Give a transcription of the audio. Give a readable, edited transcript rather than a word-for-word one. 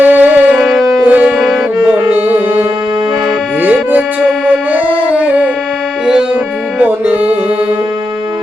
এই ভুবনে, ভেবেছ মনে এই ভুবনে।